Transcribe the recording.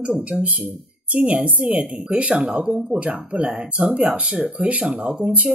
众征询。今年4月底，魁省劳工部长布莱曾表示，魁省劳工缺。